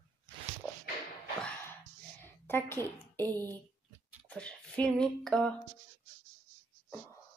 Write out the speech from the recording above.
Taki filmik o.